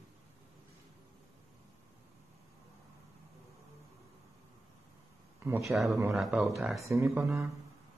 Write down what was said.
مکعب مربع رو ترسیم می‌کنم.